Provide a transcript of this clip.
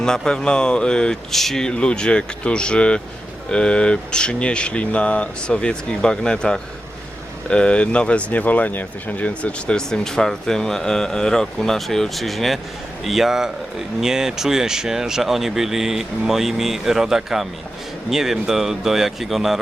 Na pewno ci ludzie, którzy przynieśli na sowieckich bagnetach nowe zniewolenie w 1944 roku naszej ojczyźnie, ja nie czuję się, że oni byli moimi rodakami. Nie wiem, do jakiego narodu.